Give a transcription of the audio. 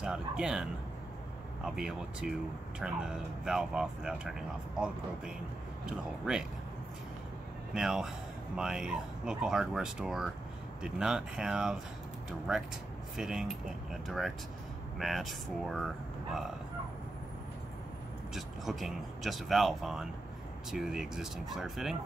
Out again, I'll be able to turn the valve off without turning off all the propane to the whole rig. Now, my local hardware store did not have direct fitting, a direct match for just hooking just a valve on to the existing flare fitting.